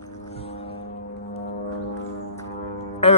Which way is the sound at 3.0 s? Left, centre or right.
Centre.